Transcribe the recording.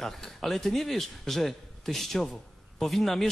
Tak. Ale ty niy wiysz, że teściowŏ powinna